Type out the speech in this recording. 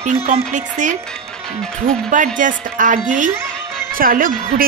কমপ্লেক্সের ঢুকবার জাস্ট আগেই চলো ঘুরে।